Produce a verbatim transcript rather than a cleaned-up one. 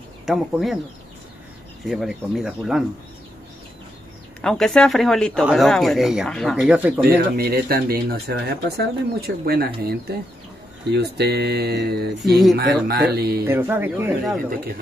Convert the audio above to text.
Estamos comiendo. Sírvale comida a fulano. Aunque sea frijolito, ¿verdad? A lo que sea, lo que yo estoy comiendo. Pero mire también, no se vaya a pasar de mucha buena gente. Y usted bien mal, sí, pero, pero, mal y... Pero ¿sabe qué? Hay gente que